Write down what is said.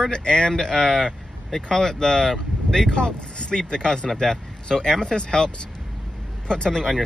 And they call sleep the cousin of death. So amethyst helps put something on your